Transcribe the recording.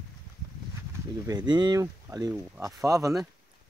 Milho verdinho, ali a fava, né?